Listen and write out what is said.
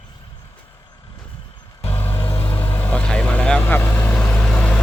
ก็ไถมาแล้วครับ